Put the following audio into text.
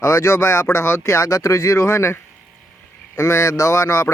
હવે જો ભાઈ, આપણે સૌથી આગતરું જીરું છે ને, એમાં દવાનો આપણે.